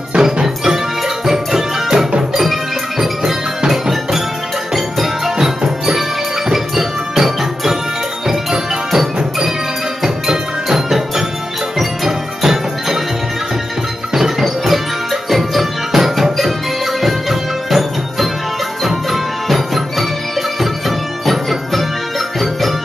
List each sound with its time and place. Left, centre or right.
0.2 s music: centre
3.7 s music: centre
6.5 s music: centre
10.0 s music: centre
11.8 s music: centre
15.2 s music: centre
19.5 s music: centre
21.3 s music: centre